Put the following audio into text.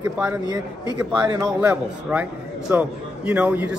He can fight on the end. He can fight in all levels, right? So, you know, you just